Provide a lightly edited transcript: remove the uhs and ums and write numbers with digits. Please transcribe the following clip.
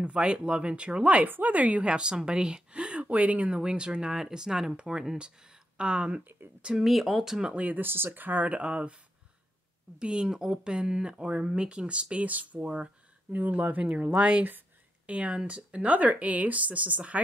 Invite love into your life. Whether you have somebody waiting in the wings or not is not important. To me, ultimately, this is a card of being open or making space for new love in your life. And another ace, this is the